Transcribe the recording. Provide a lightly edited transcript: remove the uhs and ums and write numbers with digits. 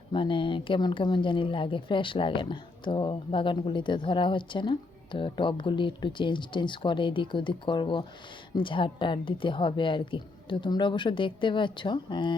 মানে কেমন কেমন জানি লাগে, ফ্রেশ লাগে না। তো বাগানগুলিতে ধরা হচ্ছে না। তো টবগুলি একটু চেঞ্জ টেঞ্জ করে এদিক ওদিক করবো, ঝাড় টাড় দিতে হবে আর কি। তো তোমরা অবশ্য দেখতে পাচ্ছ।